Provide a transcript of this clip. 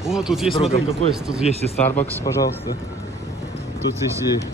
О, тут есть, смотри, какой тут есть и Starbucks, пожалуйста. Тут есть и...